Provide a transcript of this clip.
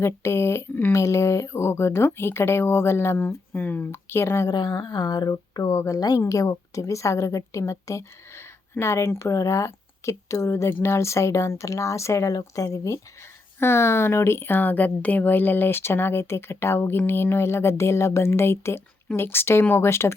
ಗಟ್ಟೆ ಮೇಲೆ ಹೋಗೋದು, ಈ ಕಡೆ ಹೋಗಲ್ಲ, ಕೆ.ಆರ್. ನಗರ ರೂಟು ಹೋಗಲ್ಲ, ಹಿಂಗೆ ಹೋಗ್ತೀವಿ. ಸಾಗರಗಟ್ಟೆ ಮತ್ತು ನಾರಾಯಣಪುರ, ಕಿತ್ತೂರು, ದಗ್ನಾಳ್ ಸೈಡು ಅಂತಾರಲ್ಲ, ಆ ಸೈಡಲ್ಲಿ ಹೋಗ್ತಾಯಿದ್ದೀವಿ. ನೋಡಿ, ಗದ್ದೆ ಬಯಲೆಲ್ಲ ಎಷ್ಟು ಚೆನ್ನಾಗೈತೆ. ಕಟಾವು ಇನ್ನೇನು ಎಲ್ಲ ಗದ್ದೆ ಎಲ್ಲ ಬಂದೈತೆ. Next time ಹೋಗೋಷ್ಟೊತ್ತಿಗೆ.